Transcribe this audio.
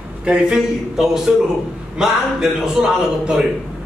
كيفية توصيلهم معا للحصول على بطارية.